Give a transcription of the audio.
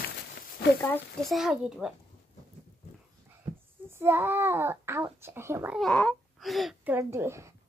Okay guys, this is how you do it. So, ouch, I hit my head. Gonna do it.